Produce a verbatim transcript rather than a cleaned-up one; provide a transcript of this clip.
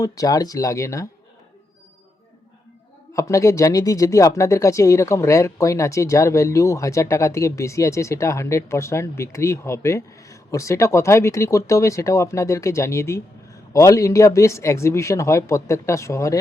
Charge লাগে না। আপনাকে জানিয়ে দিই, যদি আপনাদের কাছে এইরকম রেয়ার কয়েন আছে যার ভ্যালু হাজার টাকা থেকে বেশি আছে, সেটা হান্ড্রেড পারসেন্ট বিক্রি হবে। ওর সেটা কোথায় বিক্রি করতে হবে সেটাও আপনাদেরকে জানিয়ে দিই। All India base exhibition হয় প্রত্যেকটা শহরে।